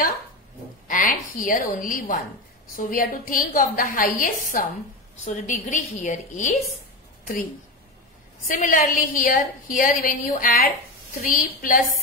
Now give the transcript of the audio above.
And here only 1. So we have to think of the highest sum. So the degree here is 3. Similarly here when you add 3 plus